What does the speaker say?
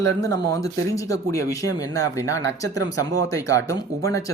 இருந்து நம்ம வந்து தெரிஞ்சிக்கக்கூடிய விஷயம் என்ன அப்படின்னா, நட்சத்திரம் சம்பவத்தை காட்டும், உபநட்சத்திரம்.